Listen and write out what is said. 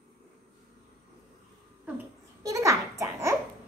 Okay, ഇത് കറക്റ്റാണ്.